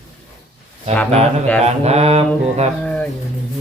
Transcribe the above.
กราบนมัสการครับปู่ครับ อยู่ดี